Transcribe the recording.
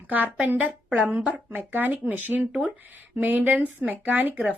Carpenter, plumber, mechanic machine tool, maintenance mechanic.